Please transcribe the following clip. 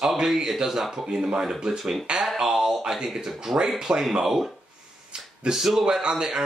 Ugly. It does not put me in the mind of Blitzwing at all. I think it's a great plane mode. The silhouette on the